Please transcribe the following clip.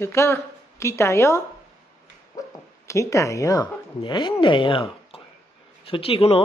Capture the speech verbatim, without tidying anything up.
か、来たよ。来たよ。なんだよ。そっち行くの？